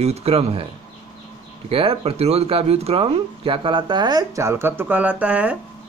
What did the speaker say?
व्युत्क्रम है। ठीक है, प्रतिरोध का व्युत्क्रम क्या कहलाता है? चालकत्व कहलाता है।